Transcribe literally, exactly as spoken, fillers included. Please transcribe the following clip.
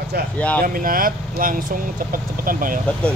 Aja. Siap. Yang minat langsung cepet-cepetan Bang ya. Betul.